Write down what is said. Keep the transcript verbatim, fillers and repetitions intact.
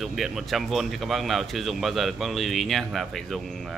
Dụng điện một trăm vôn thì các bác nào chưa dùng bao giờ các bác lưu ý nhé, là phải dùng.